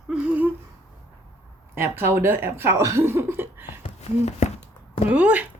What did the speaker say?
แอบเข้าเด้อ แอบเข้า อุ้ย